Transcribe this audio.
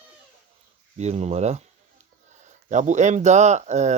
1 numara. Ya bu M daha.